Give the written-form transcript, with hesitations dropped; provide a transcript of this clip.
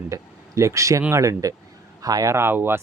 ലക്ഷ്യങ്ങളുണ്ട്. ഹയറാവുക.